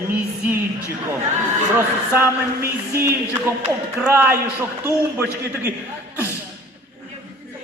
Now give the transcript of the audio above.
Мізинчиком. Просто самим мізинчиком об краюшок тумбочки такий. Тш.